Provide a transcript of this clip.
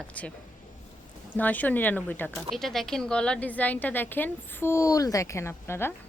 থাকছে 999 টাকা। এটা দেখেন গলার ডিজাইনটা দেখেন, ফুল দেখেন আপনারা।